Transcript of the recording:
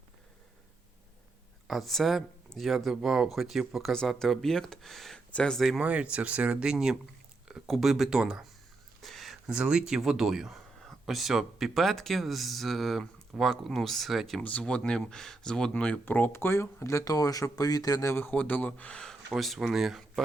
А це я додав, хотів показати об'єкт. Це займаються всередині куби бетона, залиті водою. Ось о, піпетки ну, з водною пробкою для того, щоб повітря не виходило. Ось вони.